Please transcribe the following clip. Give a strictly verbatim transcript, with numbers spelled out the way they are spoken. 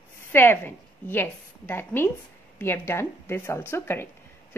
seven. Yes, that means we have done this also correct. So